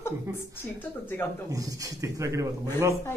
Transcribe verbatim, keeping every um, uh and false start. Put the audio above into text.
ちょっと違うと思う。認識していただければと思います。はい。